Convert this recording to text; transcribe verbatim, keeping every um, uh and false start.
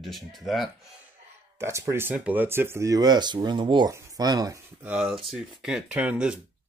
Addition to that, that's pretty simple. That's it for the U S. We're in the war, finally. Uh, let's see if we can't turn this